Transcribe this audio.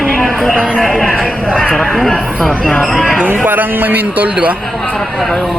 Sarap yun. Sarap na. Yung parang may menthol, di ba? Masarap na tayo.